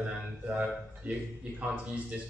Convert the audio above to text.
And you can't use this.